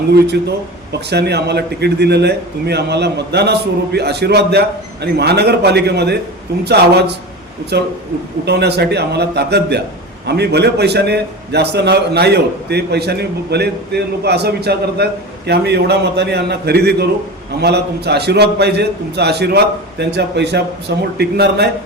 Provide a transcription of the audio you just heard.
सांगू इच्छितो, पक्षाने आम्हाला तिकीट दिलेलं आहे, तुम्ही आम्हाला मतदानास्वरूपी आशीर्वाद द्या आणि महानगरपालिकेमध्ये तुमचा आवाज उठवण्यासाठी आम्हाला ताकद द्या. आम्ही भले पैशाने जास्त नाही आहोत, ते पैशाने भले ते लोक असा विचार करतात की आम्ही एवढा मताने यांना खरेदी करू. आम्हाला तुमचा आशीर्वाद पाहिजे. तुमचा आशीर्वाद त्यांच्या पैशासमोर टिकणार नाही.